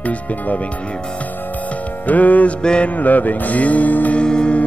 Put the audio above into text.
Who's been loving you? Who's been loving you?